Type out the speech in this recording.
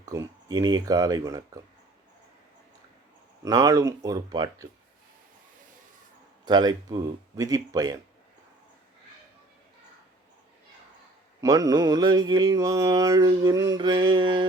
இனிய காலை வணக்கம். நாளும் ஒரு பாட்டு. தலைப்பு விதிப்பயன். மண்ணுலகில் வாழுகின்ற.